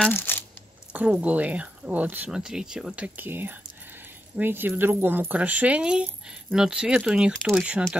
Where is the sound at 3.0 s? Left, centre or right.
Right.